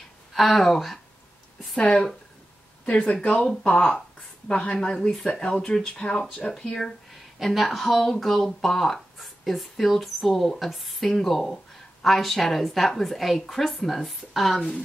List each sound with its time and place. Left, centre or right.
0.3 s speech: centre
2.8 s speech: left; by 14.7 s centre